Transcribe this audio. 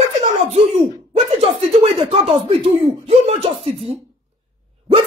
Wetin Lolo do you? Wetin Justin do wey they call dustbin do you? You know Justin D. Wetin